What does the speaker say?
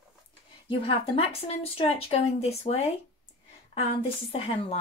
You have the maximum stretch going this way, and this is the hemline.